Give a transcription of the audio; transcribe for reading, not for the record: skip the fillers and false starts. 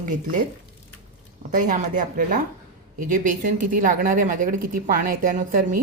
घेतलेत. आता ह्यामध्ये आपल्याला हे जे बेसन किती लागणार आहे, माझ्याकडे किती पानं आहे त्यानुसार मी.